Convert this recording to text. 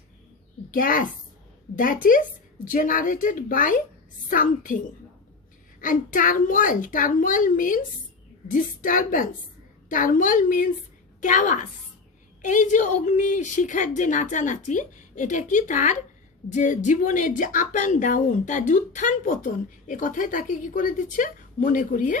Gas that is generated by something. And turmoil, turmoil means disturbance, turmoil means chaos. এই যে অগ্নি শিখার যে নাচানাচি, এটা কি তার যে জীবনের যে up and down, তার যে উত্থান পতন, এ কথাই তাকে কি করে দিচ্ছে? মনে করিয়ে।